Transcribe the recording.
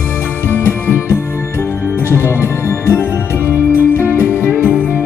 Ua tsaug ntau.